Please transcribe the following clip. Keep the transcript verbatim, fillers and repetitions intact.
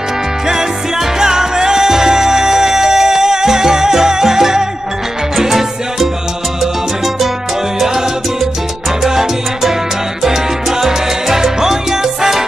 Que se acabe. Que se acabe. Voy a vivir ahora mi vida a mi manera. Voy a hacer.